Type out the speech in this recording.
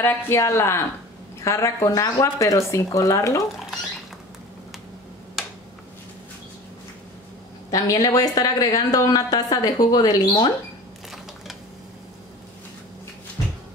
Aquí a la jarra con agua, pero sin colarlo. También le voy a estar agregando una taza de jugo de limón.